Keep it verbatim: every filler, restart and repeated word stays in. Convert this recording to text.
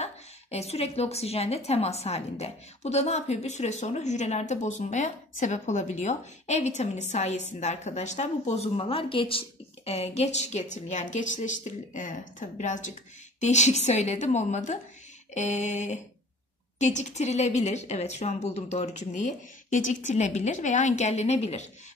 E, sürekli oksijenle temas halinde. Bu da ne yapıyor? Bir süre sonra hücrelerde bozulmaya sebep olabiliyor. E vitamini sayesinde arkadaşlar bu bozulmalar geç e, geç getir yani geçleştir e, tabii birazcık değişik söyledim, olmadı. E, geciktirilebilir. Evet, şu an buldum doğru cümleyi. Geciktirilebilir veya engellenebilir.